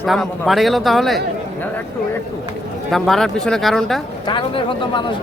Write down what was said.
দাম বাড়ে গেল তাহলে? একটু একটু। দাম বাড়ার পিছনে কারণটা? কারণ এখন তো মানুষ।